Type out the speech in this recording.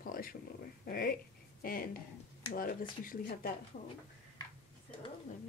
Polish remover, alright? And a lot of us usually have that at home. So let me